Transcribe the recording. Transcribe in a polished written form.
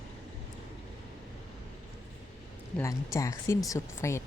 หลังจากสิ้นสุดเฟส